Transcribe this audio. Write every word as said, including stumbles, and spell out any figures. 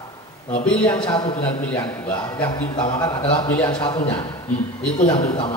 Nah, pilihan satu dengan pilihan dua, yang diutamakan adalah pilihan satunya. Hmm. Itu yang diutamakan.